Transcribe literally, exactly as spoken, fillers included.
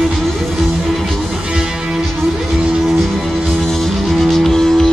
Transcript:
(no speech)